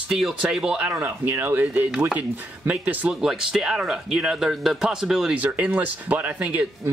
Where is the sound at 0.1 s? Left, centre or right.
Centre.